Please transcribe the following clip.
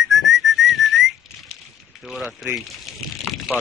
Este ora 3.